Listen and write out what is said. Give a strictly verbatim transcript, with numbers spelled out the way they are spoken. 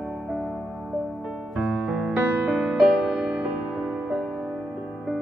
(no speech)